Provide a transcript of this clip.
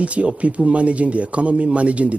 Of people managing the economy, managing the